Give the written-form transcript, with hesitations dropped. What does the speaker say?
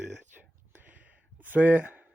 Це.